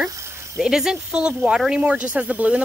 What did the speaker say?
It isn't full of water anymore, it just has the blue in the